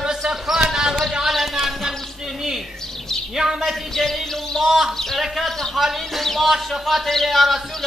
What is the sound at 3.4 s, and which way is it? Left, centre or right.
Speech, centre.